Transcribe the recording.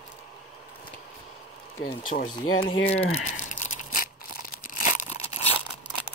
Getting towards the end here.